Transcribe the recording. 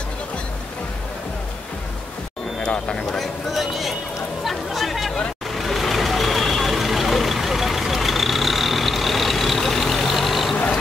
मेरा आता नहीं बराबर।